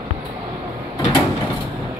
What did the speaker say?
(no speech)